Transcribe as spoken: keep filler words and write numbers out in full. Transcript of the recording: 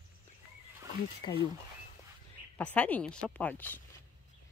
Como que caiu? Passarinho, só pode.